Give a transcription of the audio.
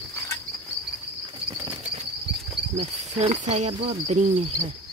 Começando a sair abobrinha já.